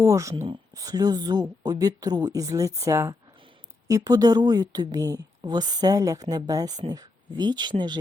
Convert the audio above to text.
Кожному сльозу обітру із лиця і подарую тобі в оселях небесних вічне життя.